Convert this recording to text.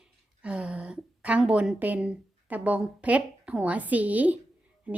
ข้างบนเป็นตะบองเพชรหัวสี